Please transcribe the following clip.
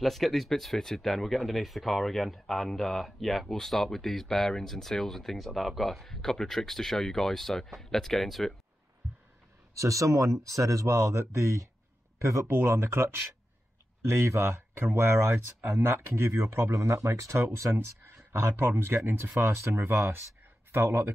Let's get these bits fitted then. We'll get underneath the car again, and yeah, we'll start with these bearings and seals and things like that. I've got a couple of tricks to show you guys, so let's get into it. So someone said as well that the pivot ball on the clutch lever can wear out, and that can give you a problem, and that makes total sense. I had problems getting into first and reverse. Felt like the